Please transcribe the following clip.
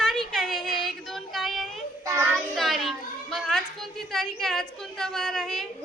तारीख आहे. हे 1 2 काय आहे? तारीख. मग आज कोणती तारीख आहे? आज कोणता वार आहे?